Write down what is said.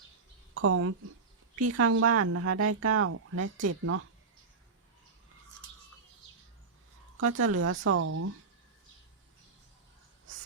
ของ พี่ข้างบ้านนะคะได้9และ7เนาะ ก็จะเหลือ2